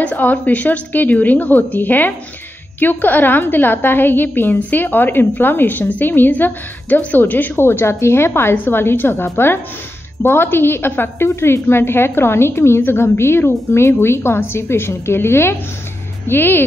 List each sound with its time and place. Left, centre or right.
0.0 s a woman's voice: left
9.1 s a woman's voice: left
11.2 s a woman's voice: left